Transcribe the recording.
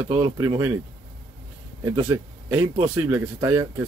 Todos los primogénitos. Entonces, es imposible que